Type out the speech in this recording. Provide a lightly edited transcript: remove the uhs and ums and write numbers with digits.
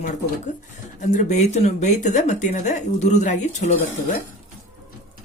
ಮಾಡ್ಕೋಬೇಕು. ಅಂದ್ರೆ ಬೇಯ್ತದ ಮತ್ತೇನದ ಉದುರುದ್ರಾಗಿ ಚಲೋ ಬರ್ತದ.